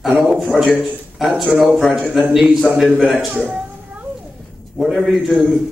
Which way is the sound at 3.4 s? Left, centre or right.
Right.